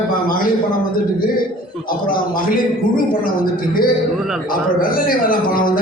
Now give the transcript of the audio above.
மகளிர் பணம் வந்துட்டு இருக்கு, அப்புறம் மகளிர் குழு பணம் வந்துட்டு இருக்கு, அப்புறம் வெள்ள நிவாரண பணம் வந்து.